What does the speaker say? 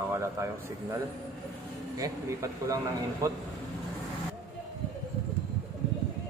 Wala tayong signal. Okay, lipat ko lang ng input.